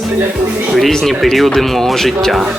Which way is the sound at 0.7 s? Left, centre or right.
Centre.